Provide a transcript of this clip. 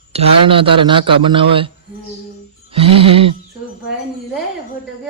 ઝારણા તારે નાકા બનાવાય. સુભાઈ ની રે ફોટો.